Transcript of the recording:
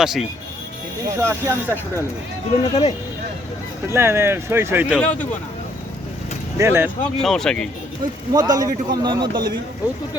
80। 380, আমি 400 টাকা নেবো। দিবেন না তাহলে? না, সই সই তো দিলেন, সমস্যা কি? ওই মদ্দা লিবি, একটু কম দামে মদ্দা লিবি।